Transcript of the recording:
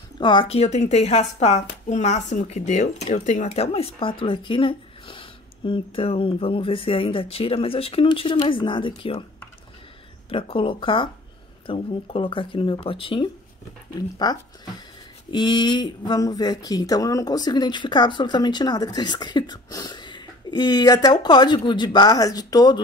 Ó, aqui eu tentei raspar o máximo que deu. Eu tenho até uma espátula aqui, né? Então, vamos ver se ainda tira, mas eu acho que não tira mais nada aqui, ó. Pra colocar. Então, vamos colocar aqui no meu potinho, limpar. E vamos ver aqui. Então, eu não consigo identificar absolutamente nada que tá escrito. E até o código de barras de todos.